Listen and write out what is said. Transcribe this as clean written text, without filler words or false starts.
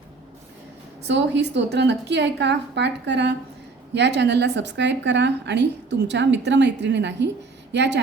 So ही स्तोत्र नक्की ऐका, पाठ करा, या चॅनलला सबस्क्राईब करा आणि तुमच्या मित्रमैत्रिणींनाही या.